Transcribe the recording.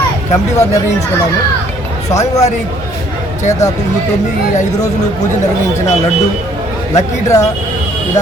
Committee వారు నిర్ణయించుకున్నాము. స్వామివారి చేత 9 5 రోజులు పూజ నిర్వహించిన లడ్డు లక్కీ డ్రా.